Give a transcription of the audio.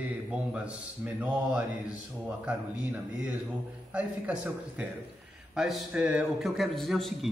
Bombas menores ou a Carolina mesmo, aí fica a seu critério. Mas o que eu quero dizer é o seguinte.